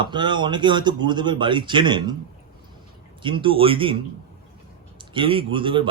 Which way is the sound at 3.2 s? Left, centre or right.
Centre.